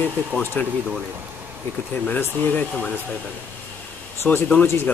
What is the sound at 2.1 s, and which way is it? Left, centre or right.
Speech, left.